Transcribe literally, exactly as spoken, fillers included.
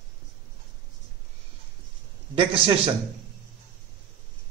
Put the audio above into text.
Decussation.